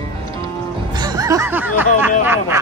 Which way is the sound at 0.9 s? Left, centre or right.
Centre.